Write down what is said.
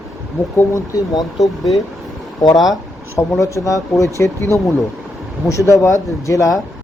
মুখ্যমন্ত্রীর মন্তব্যে কড়া সমালোচনা করেছে তৃণমূলও। মুর্শিদাবাদ জেলা।